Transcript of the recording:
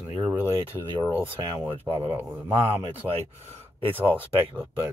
You're related to the Earl Sandwich, blah, blah, blah. With mom, it's like, it's all speculative. But